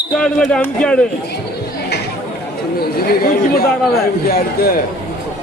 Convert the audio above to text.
அமுக்காடு. தூக்கி மட்டும் ஆடாத. அடுத்து.